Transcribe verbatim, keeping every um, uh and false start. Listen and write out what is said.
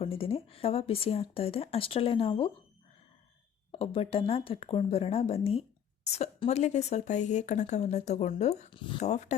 ಕೊಂಡಿದ್ದೀನಿ. ತವ ಬಿಸಿ ಆಗ್ತಾ ಇದೆ, ಅಷ್ಟರಲ್ಲೇ ನಾವು ಒಬ್ಬಟ್ಟನ್ನು ತಟ್ಕೊಂಡು ಬರೋಣ ಬನ್ನಿ. ಸ್ವ ಮೊದಲಿಗೆ ಸ್ವಲ್ಪ ಹೀಗೆ ಕಣಕವನ್ನು ತಗೊಂಡು ಸಾಫ್ಟಾಗಿ.